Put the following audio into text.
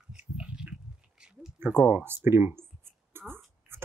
Какого стрим?